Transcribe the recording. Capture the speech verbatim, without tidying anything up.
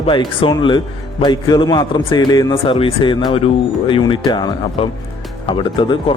Bike സോണിൽ ബൈക്കുകൾ മാത്രം സെയിൽ ചെയ്യുന്ന, സർവീസ് ചെയ്യുന്ന ഒരു യൂണിറ്റാണ്. അപ്പം അവിടുത്തത്.